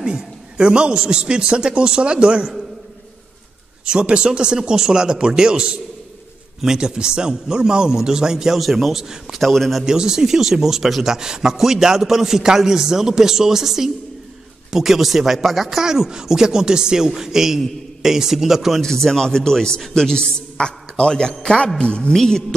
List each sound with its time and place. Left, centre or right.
0.0 s a man's voice: centre
3.8 s speech: centre
9.4 s a man's voice: centre
9.8 s speech: centre
18.8 s a man's voice: centre
22.1 s speech: centre